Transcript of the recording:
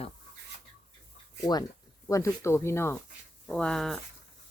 อ้วนอ้วนทุกตัวพี่น้อง เพราะว่า